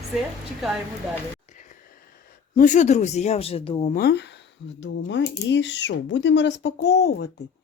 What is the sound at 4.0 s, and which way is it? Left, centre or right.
Speech, left.